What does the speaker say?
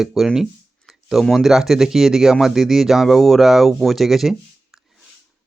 করে নিই। তো মন্দির আসতে দেখি এদিকে আমার দিদি জামাইবাবু ওরাও পৌঁছে গেছে।